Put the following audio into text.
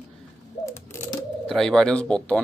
Trae varios botones.